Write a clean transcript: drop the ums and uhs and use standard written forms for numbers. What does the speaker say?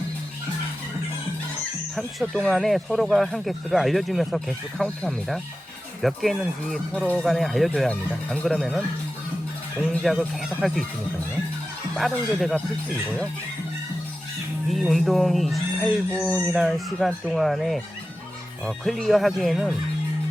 30초 동안에 서로가 한 개수를 알려주면서 개수 카운트합니다. 몇 개 했는지 서로 간에 알려줘야 합니다. 안 그러면은 동작을 계속 할 수 있으니까요. 빠른 교대가 필수이고요. 이 운동이 28분이라는 시간 동안에 클리어하기에는